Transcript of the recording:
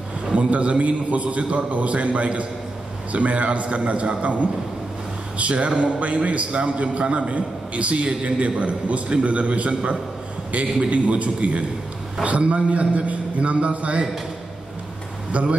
मुंतज़मीन खुसूसी तौर पर हुसैन भाई से मैं अर्ज़ करना चाहता हूँ, शहर मुंबई में इस्लाम जिमखाना में इसी एजेंडे पर मुस्लिम रिजर्वेशन पर एक मीटिंग हो चुकी है। सन्माननीय अध्यक्ष इनामदार साहेब, दलवाई।